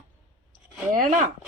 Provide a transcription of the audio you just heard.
വേണോ?